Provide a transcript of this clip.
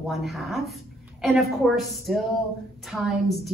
1/2. And of course, still times